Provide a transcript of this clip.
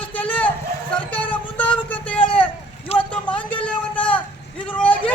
ವ್ಯವಸ್ಥೆಯಲ್ಲಿ ಸರ್ಕಾರ ಮುಂದಾಗಬೇಕಂತ ಹೇಳಿ ಇವತ್ತು ಮಾಂಗಲ್ಯವನ್ನ ಇದ್ರೊಳಗೆ.